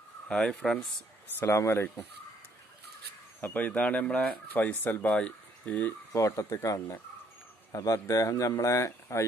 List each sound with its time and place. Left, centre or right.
0.3 s speech: centre
1.4 s speech: left
3.3 s speech: left
5.0 s speech: centre
6.1 s speech: left